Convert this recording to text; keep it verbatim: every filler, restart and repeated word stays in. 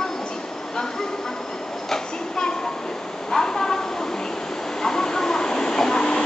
じごふん発、新快速米原方面長浜行きは。